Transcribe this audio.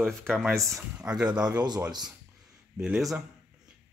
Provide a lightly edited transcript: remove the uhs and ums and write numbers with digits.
Vai ficar mais agradável aos olhos. Beleza?